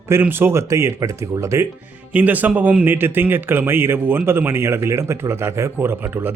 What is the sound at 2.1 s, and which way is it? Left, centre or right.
Speech, right.